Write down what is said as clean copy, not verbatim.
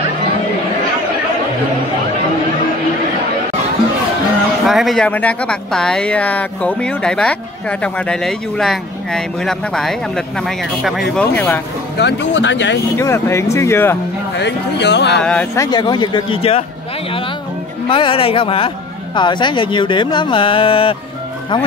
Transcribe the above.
Bây giờ mình đang có mặt tại cổ miếu Đại Bác trong đại lễ Vu Lan ngày 15 tháng 7 âm lịch năm 2024 nha bạn. Rồi anh chú có tên gì? Chú là Thiện Xứ Dừa. Thiện Xứ Dừa mà. Sáng giờ con giật được gì chưa? Sáng giờ đó. Mới ở đây không hả? Sáng giờ nhiều điểm lắm mà không.